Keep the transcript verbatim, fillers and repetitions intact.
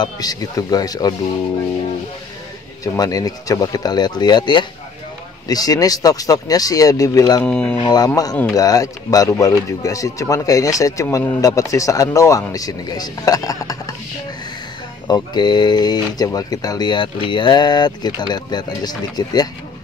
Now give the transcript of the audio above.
Lapis gitu guys. Aduh. Cuman ini coba kita lihat-lihat ya. Di sini stok-stoknya sih ya dibilang lama enggak, baru-baru juga sih. Cuman kayaknya saya cuman dapat sisaan doang di sini guys. Oke, coba kita lihat-lihat, kita lihat-lihat aja sedikit ya.